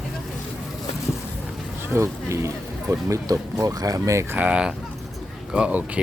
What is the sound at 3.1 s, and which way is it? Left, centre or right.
Speech, right.